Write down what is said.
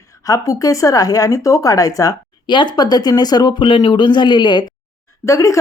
हा पुकेसर आहे आणि तो काढायचा. याच पद्धतीने सर्व फुलं निवडून झालेली आहेत. दगडी.